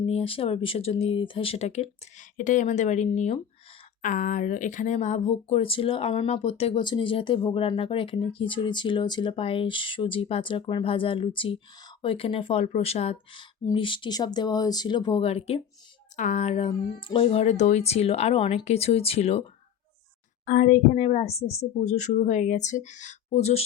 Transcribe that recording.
নিয়ে আসি, আবার বিসর্জন দিয়ে দিতে হয় সেটাকে। এটাই আমাদের বাড়ির নিয়ম। আর এখানে মা ভোগ করেছিল। আমার মা প্রত্যেক বছর নিজের হাতে ভোগ রান্না করে। এখানে খিচুড়ি ছিল, ছিল পায়েস, সুজি, 5 রকমের ভাজা, লুচি, ওইখানে ফল প্রসাদ, মিষ্টি সব দেওয়া হয়েছিল ভোগ আর কি। আর ওই ঘরে দই ছিল, আরও অনেক কিছুই ছিল। আর এখানে এবার আস্তে আস্তে পুজো শুরু হয়ে গেছে। পুজোর।